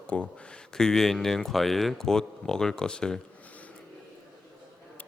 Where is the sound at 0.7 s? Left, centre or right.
Centre.